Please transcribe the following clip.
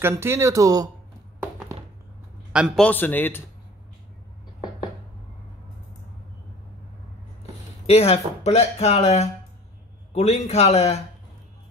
Continue to unboxing it. It have black color, green color.